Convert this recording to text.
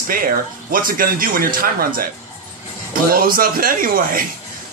Spare, what's it gonna do when your time runs out? Blows up anyway.